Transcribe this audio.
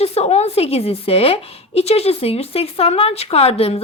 Açısı 18 ise iç açısı 180'den çıkardığımız